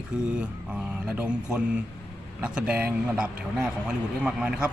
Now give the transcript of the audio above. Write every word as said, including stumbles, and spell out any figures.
คืออาระดมพล นักแสดงระดับแถวหน้าของฮอลลีวูดไว้มากมายนะครับ